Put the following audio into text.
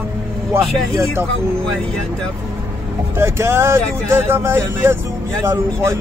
وهي تفور، تكاد تتميز من الغيظ.